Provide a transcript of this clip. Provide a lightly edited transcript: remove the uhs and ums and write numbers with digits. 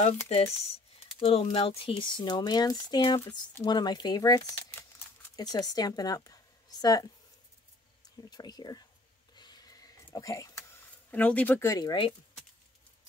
Love this little melty snowman stamp. It's one of my favorites. It's a Stampin' Up! Set. It's right here. Okay. An oldie but goodie, right?